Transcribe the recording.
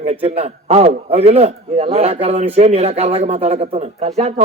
ಹೆಚ್ಚಿನ. ಹೌದು. ಹೌದಿಲ್ಲ? ಇದೆಲ್ಲ- ನಿರಾಕಾರದ ವಿಷಯ ನಿರಾಕಾರದಾಗ ಮಾತಾಡಕತ್ತಾನ. ಕಲ್ಸಾಕ.